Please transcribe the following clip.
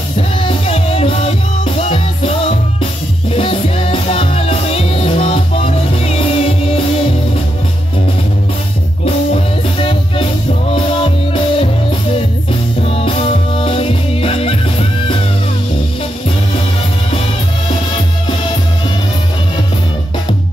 Sé que no hay un corazón que sienta lo mismo por ti, como este que implora y regreses a mí.